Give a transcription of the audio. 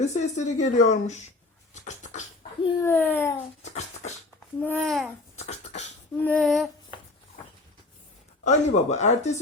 Sesleri geliyormuş. Tıkır tıkır. Tıkır tıkır. Tıkır tıkır. Ali Baba ertesi